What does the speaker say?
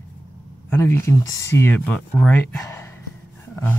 I don't know if you can see it, but right.